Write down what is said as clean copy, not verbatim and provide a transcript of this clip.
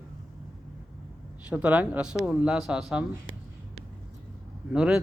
সুতরাং রাসূলুল্লাহ সাল্লাল্লাহু আলাইহি ওয়াসাল্লাম নূরের।